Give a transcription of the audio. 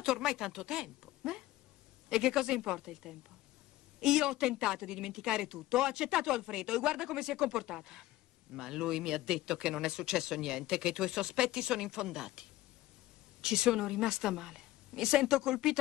Ormai tanto tempo. Beh, e che cosa importa il tempo? Io ho tentato di dimenticare tutto, ho accettato Alfredo e guarda come si è comportato. Ma lui mi ha detto che non è successo niente, che i tuoi sospetti sono infondati. Ci sono rimasta male. Mi sento colpita.